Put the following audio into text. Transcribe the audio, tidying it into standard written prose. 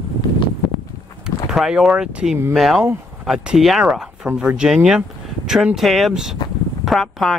Priority Mel, a Tiara from Virginia. Trim tabs, prop pocket.